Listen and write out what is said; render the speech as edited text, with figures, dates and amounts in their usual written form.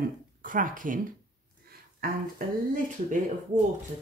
Cracking, and a little bit of water.